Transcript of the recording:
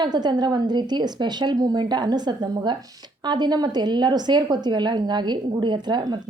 ಆಗ್ತೈತೆ ಅಂದ್ರೆ ಒಂದು ರೀತಿ ಸ್ಪೆಷಲ್ ಮೂಮೆಂಟ ಅನ್ನಿಸ್ತದೆ ನಮಗೆ ಆ ದಿನ. ಮತ್ತು ಎಲ್ಲರೂ ಸೇರ್ಕೋತೀವಲ್ಲ, ಹಿಂಗಾಗಿ ಗುಡಿ ಹತ್ರ ಮತ್ತು.